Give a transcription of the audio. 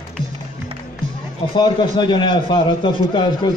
A farkas nagyon elfáradt a futás közben.